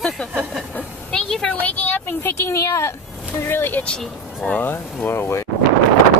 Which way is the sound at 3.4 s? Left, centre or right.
Left.